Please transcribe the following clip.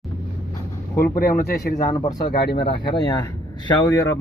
Full पुर्याउनु चाहिँ यसरी जानुपर्छ गाडीमा राखेर। यहाँ साउदी अरब।